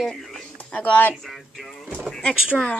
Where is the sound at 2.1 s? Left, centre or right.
Left.